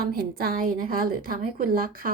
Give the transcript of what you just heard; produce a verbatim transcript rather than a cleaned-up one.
เห็นใจนะคะ หรือทำให้คุณรักเขา